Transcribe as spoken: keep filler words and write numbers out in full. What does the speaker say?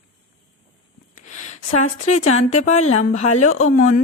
শাস্ত্রে জানতে পারলাম ভালো ও মন্দ।